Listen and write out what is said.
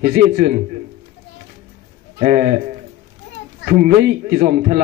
Hijeh chun, thumvei kijom thel